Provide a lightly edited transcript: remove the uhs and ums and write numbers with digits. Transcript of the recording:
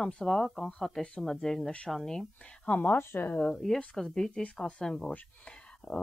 Ամսվա կանխատեսումը ձեր նշանի համար եւ սկզբից իսկ ասեմ, որ